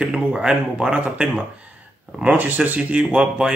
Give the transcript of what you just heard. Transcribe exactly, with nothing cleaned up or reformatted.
نتكلموا عن مباراة القمة مانشستر سيتي وبايرن.